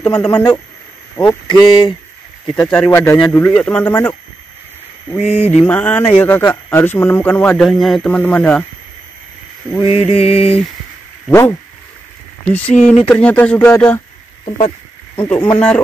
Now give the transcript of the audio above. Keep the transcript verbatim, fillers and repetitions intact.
Teman-teman yuk. Oke, kita cari wadahnya dulu yuk teman-teman yuk. Wih, di mana ya kakak harus menemukan wadahnya ya teman-teman ya. Wih, di wow, di sini ternyata sudah ada tempat untuk menaruh.